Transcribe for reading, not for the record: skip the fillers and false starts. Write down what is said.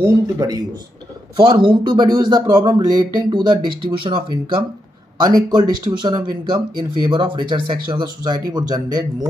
Whom to produce? For whom to produce the problem relating to the distribution of income. Unequal distribution of income in favor of richer section of the society would generate more.